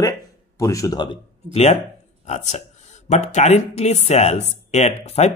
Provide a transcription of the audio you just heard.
পরিশোধ হবে। ক্লিয়ার? আচ্ছা, but currently sales at 5।